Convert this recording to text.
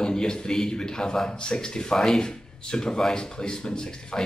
In year 3 you would have a 65 supervised placement, 65.